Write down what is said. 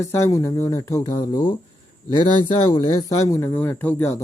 ဆိုင်းမှုနှစ်မျိုးနဲ့ထုတ်ထားသလိုလဲတိုင်းဆိုင်းကိုလည်းဆိုင်းမှုနှစ်မျိုးနဲ့ထုတ်ပြ။